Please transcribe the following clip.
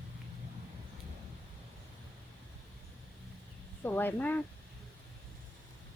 สวยมาก